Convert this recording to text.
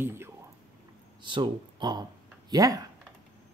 Video. So, yeah.